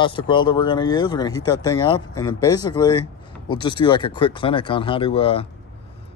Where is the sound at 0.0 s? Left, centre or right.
Centre.